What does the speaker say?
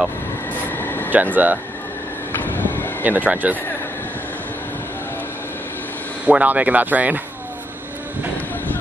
Jen's in the trenches. We're not making that train.